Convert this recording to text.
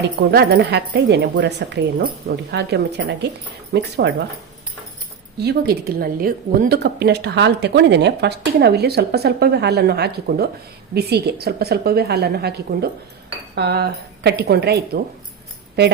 ಮಾಡಿಕೊಂಡು ಅದನ್ನು ಹಾಕ್ತಾ ಇದ್ದೇನೆ ಬೂರ ಸಕ್ಕರೆಯನ್ನು. ನೋಡಿ, ಹಾಗೆ ಒಮ್ಮೆ ಚೆನ್ನಾಗಿ ಮಿಕ್ಸ್ ಮಾಡುವ. ಇವಾಗ ಇದಕ್ಕೆ ನಲ್ಲಿ 1 ಕಪ್ಪಿನಷ್ಟು ಹಾಲು ತಗೊಂಡಿದ್ದೇನೆ. ಫಸ್ಟಿಗೆ ನಾವಿಲ್ಲಿ ಸ್ವಲ್ಪ ಸ್ವಲ್ಪವೇ ಹಾಲನ್ನು ಹಾಕಿಕೊಂಡು, ಬಿಸಿಗೆ ಸ್ವಲ್ಪ ಸ್ವಲ್ಪವೇ ಹಾಲನ್ನು ಹಾಕಿಕೊಂಡು ಕಟ್ಟಿಕೊಂಡ್ರೆ ಆಯಿತು. ಬೇಡ.